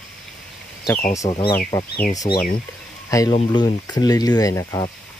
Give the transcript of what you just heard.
เจ้าของสวนกำลังปรับปรุงสวนให้ร่มรื่นขึ้นเรื่อยๆนะครับ